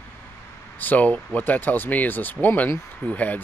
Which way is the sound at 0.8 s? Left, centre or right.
Left.